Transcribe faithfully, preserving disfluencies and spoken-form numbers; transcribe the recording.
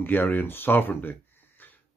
Hungarian sovereignty.